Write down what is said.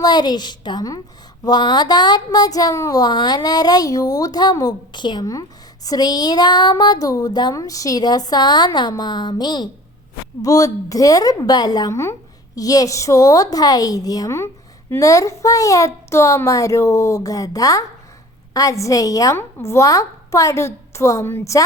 വരിഷ്ടം വാതാത്മജം വാനരയൂഥമുഖ്യം ശ്രീരാമദൂതം ശിരസാ നമാമി. ബുദ്ധിർബലം യശോധൈര്യം നിർഭയത്വമരോഗത അജയം വാക്പടുത്വം ച.